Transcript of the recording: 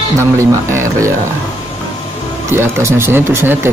65R ya. Di atasnya sini tulisannya.